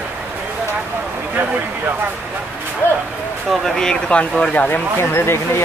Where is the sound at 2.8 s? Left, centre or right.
Left.